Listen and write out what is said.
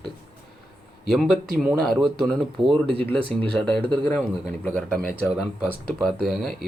83 61ன்னு 4 டிஜிட்டில் single ஷாட்டாக எடுத்துருக்கிறேன். உங்கள் கணிப்பில் கரெக்டாக மேட்ச் ஆகுதான்னு ஃபஸ்ட்டு பார்த்துக்கங்க.